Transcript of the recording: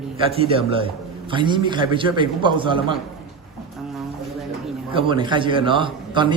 ก็ที่เดิมเลย ไฟต์นี้มีใครไปช่วยเป็นคู่ปล้ำคู่ซ้อมแล้วมั่ง น้องๆเพื่อนพี่นะครับ ก็พวกในค่ายเชื่อเนาะตอนนี้